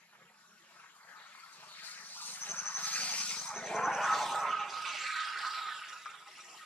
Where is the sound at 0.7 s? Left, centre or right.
Left.